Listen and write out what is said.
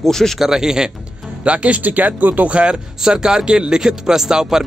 कोशिश कर रहे हैं। राकेश टिकैत को तो खैर सरकार के लिखित प्रस्ताव पर।